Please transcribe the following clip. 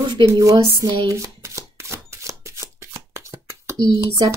Wróżbie miłosnej i